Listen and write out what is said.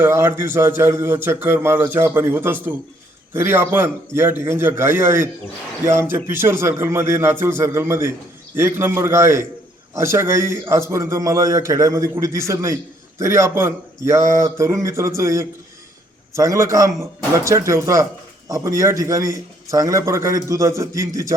8 दिवसा 4 दिवसात चक्कर माझा चहा पाणी होत असतो. तरी आपण या ठिकाणी ज्या गायी आहेत, या आमच्या पिशोर सर्कलमध्ये, नाचोल सर्कलमध्ये एक नंबर गाय आहे. अशा गायी आजपर्यंत मला या खेड्यामध्ये कुठे दिसत नाही. तरी आपण या तरुण मित्राचं एक चांगलं काम लक्षात ठेवता आपण या ठिकाणी चांगल्या प्रकारे दुधाचं 3 ते 4.